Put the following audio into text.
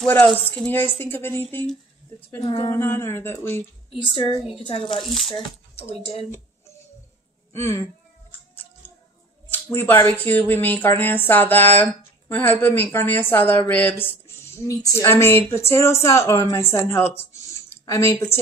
What else? Can you guys think of anything that's been going on or that we... Easter. You could talk about Easter. What we did. We barbecued. We made carne asada. My husband made carne asada ribs. Me too. I made potato salad. Oh, and my son helped. I made potato.